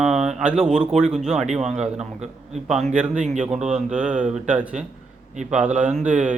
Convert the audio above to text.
அதில் ஒரு கோழி குஞ்சும் அடி வாங்காது நமக்கு. இப்போ அங்கேருந்து இங்கே கொண்டு வந்து விட்டாச்சு. இப்போ அதில் வந்து.